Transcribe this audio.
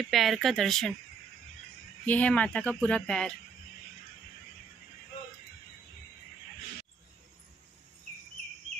पैर का दर्शन, ये है माता का पूरा पैर।